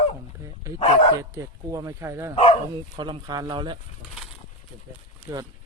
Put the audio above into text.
ของแท้เอ้ยเจ็ดเจ็ดเจ็ดกลัวไม่ใช่แล้วนะเขารำคาญเราแล้ว เกิด